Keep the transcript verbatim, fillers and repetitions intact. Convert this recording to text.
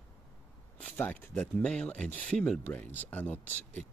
Fact that male and female brains are not